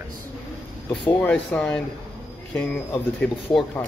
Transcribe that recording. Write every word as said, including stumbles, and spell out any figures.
Before I signed King of the Table four contract.